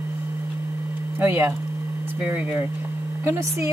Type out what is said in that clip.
Oh yeah, it's very, very. Gonna see